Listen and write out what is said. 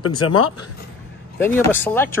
Opens them up. Then you have a selector.